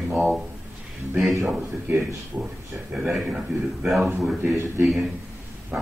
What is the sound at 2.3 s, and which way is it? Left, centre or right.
Speech, right.